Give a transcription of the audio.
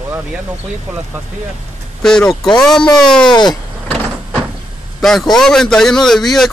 Todavía no fui por las pastillas. ¿Pero cómo? Tan joven, está lleno de vida.